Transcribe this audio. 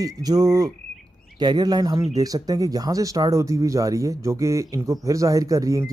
जो career line हम देख सकते हैं कि यहाँ से स्टार्ट होती हुई जा रही है, जो कि इनको फिर जाहिर कर रही है इनकी।